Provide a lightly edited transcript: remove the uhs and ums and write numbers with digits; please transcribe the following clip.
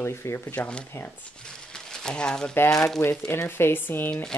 For your pajama pants. I have a bag with interfacing.